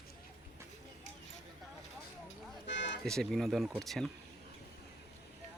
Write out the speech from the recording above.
এসে বিনোদন করছেন।